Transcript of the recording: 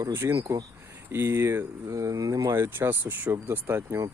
Жінку і не мають часу, щоб достатньо.